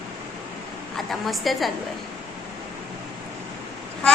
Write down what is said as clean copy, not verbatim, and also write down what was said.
आता मस्त चालू आहे.